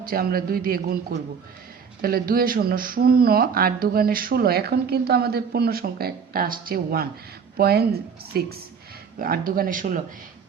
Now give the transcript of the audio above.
হচ্ছে আমরা 2 দিয়ে গুণ করব, তাহলে 2 0 0, 8 দুগুণে 16। এখন কিন্তু আমাদের পূর্ণ সংখ্যা একটা আসছে 1.6, 8 দুগুণে 16।